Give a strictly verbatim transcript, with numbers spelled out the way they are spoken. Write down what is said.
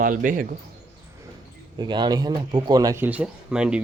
માલ બેહે ગયો કે આણી હે ને ભૂકો નાખેલ છે માંડી.